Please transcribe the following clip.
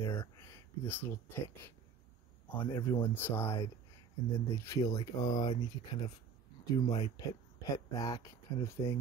There be this little tick on everyone's side, and then they'd feel like, oh, I need to kind of do my pet back kind of thing.